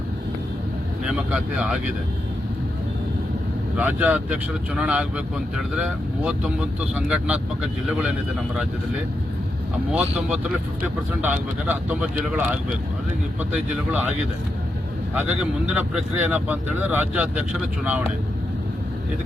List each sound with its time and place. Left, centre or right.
1.0 s speech: centre
3.8 s speech: centre
9.9 s speech: centre
15.3 s speech: centre